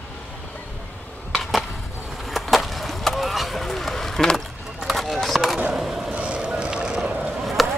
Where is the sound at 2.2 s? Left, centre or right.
Centre.